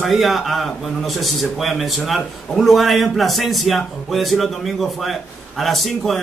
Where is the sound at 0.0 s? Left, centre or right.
Centre.